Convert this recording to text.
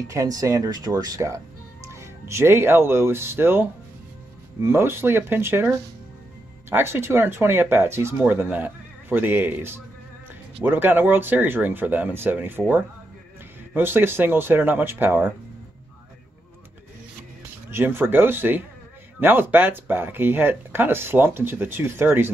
Ken Sanders, George Scott. J.L. Lewis still mostly a pinch hitter. Actually 220 at-bats. He's more than that for the A's. Would have gotten a World Series ring for them in '74. Mostly a singles hitter, not much power. Jim Fregosi. Now his bat's back. He had kind of slumped into the 230s.